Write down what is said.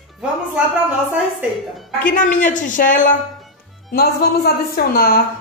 Vamos lá para a nossa receita. Aqui na minha tigela, nós vamos adicionar